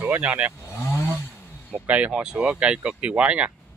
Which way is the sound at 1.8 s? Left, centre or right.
Centre.